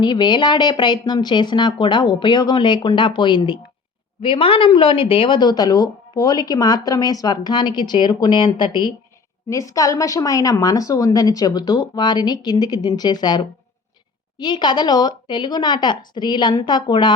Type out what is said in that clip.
వేలాడే ప్రయత్నం చేసినా కూడా ఉపయోగం లేకుండా పోయింది. విమానంలోని దేవదూతలు పోలికి మాత్రమే స్వర్గానికి చేరుకునేంతటి నిష్కల్మషమైన మనసు ఉందని చెబుతూ వారిని కిందికి దించేశారు. ఈ కథలో తెలుగునాట స్త్రీలంతా కూడా.